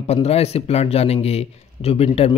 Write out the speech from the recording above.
15 ऐसे प्लांट जानेंगे जो विंटर में।